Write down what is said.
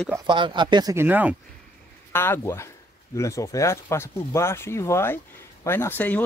A pensa que não, a água do lençol freático passa por baixo e vai nascer em